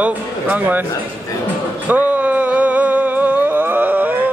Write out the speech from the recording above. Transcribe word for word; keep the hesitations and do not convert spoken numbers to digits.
Oh, wrong way. Oh!